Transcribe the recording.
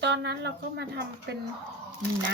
ตอนนั้นเราก็มาทำเป็น นี่นะ